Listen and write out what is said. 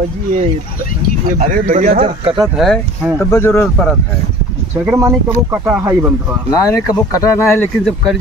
जी, ये अरे भैया, जब कटत है, हाँ। तब जरूरत पड़त है। अच्छा, अगर माने कबो कटा है ये बंधवा? ना, नहीं, कबो कटा ना है, लेकिन जब कट।